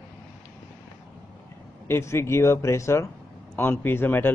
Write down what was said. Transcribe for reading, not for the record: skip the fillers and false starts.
If we give a pressure on piezometal